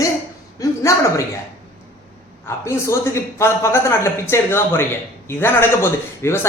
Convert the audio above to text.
என்ன பண்ண போறீங்க? அப்பயும் சோத்துக்கு பக்கத்து நாட்டில் பிச்சை எடுக்க தான் போறீங்க. இதுதான் நடக்க போகுது. விவசாய.